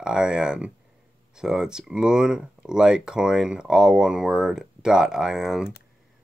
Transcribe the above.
So it's Moon Litecoin, all one word, .in.